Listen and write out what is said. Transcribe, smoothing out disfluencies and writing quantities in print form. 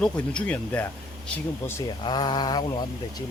놓고 있는 중이었는데 지금 보세요. 아, 오늘 왔는데 지금.